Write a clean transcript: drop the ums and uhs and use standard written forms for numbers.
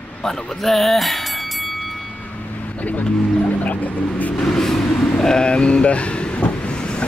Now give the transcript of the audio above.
One over there. And